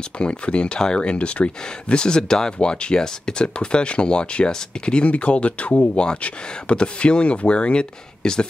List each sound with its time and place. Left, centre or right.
0.2 s speech: left
5.9 s speech: left